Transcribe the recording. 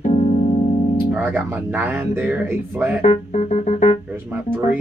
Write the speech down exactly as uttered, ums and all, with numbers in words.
All right, I got my nine there, eight flat. There's my three.